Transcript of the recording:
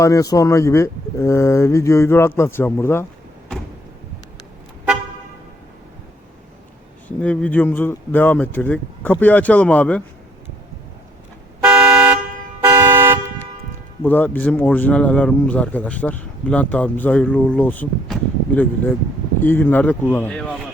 Saniye sonra gibi videoyu duraklatacağım burada. Şimdi videomuzu devam ettirdik. Kapıyı açalım abi. Bu da bizim orijinal alarmımız arkadaşlar. Bülent abimize hayırlı uğurlu olsun. Güle güle iyi günlerde kullanalım. Eyvallah.